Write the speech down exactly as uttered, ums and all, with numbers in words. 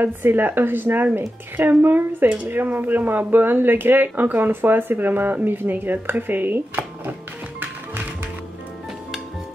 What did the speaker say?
C'est la originale, mais crémeuse, c'est vraiment vraiment bonne. Le grec, encore une fois, c'est vraiment mes vinaigrettes préférées.